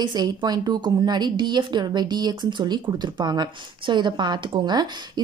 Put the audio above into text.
8.2க்கு முன்னாடி df by dxன்னு சொல்லி கொடுத்துருப்பாங்க. ஸோ இதை பார்த்துக்கோங்க.